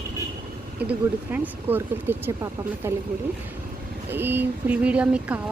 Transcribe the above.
ఇది గుడి ఫ్రెండ్స్, కోరికలు తీర్చే పాపమ్మ తల్లి గుడి. ఈ ఫుల్ వీడియో మీకు కావాలి.